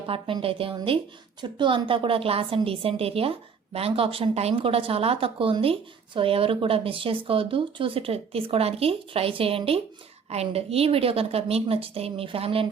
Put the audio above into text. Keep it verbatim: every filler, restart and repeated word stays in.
Apartment అయితే ఉంది. చుట్టూ అంతా కూడా class and decent area. Bank auction time కూడా చాలా తక్కువ ఉంది. సో ఎవరు కూడా మిస్ చేసుకోవద్దు, చూసి తీసుకోవడానికి ట్రై చేయండి. అండ్ ఈ వీడియో కనుక మీకు నచ్చితే మీ ఫ్యామిలీ అండ్.